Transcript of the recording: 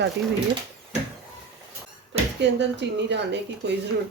काटी हुई है, तो इसके अंदर चीनी डालने की कोई ज़रूरत।